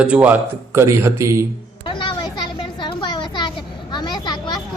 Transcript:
રજૂઆત કરી હતી. મારું નામ વૈશાલીબેન શરણભાઈ વસાવા છે. અમે સાકવા.